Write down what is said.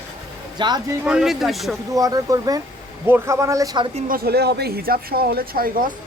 যা যেই কয় গজ লাগবে, Only 200। শুধু অর্ডার করবেন। বোরখা বানালে 3.5 গজ হলে হবে, হিজাব সহ হলে 6 গজ।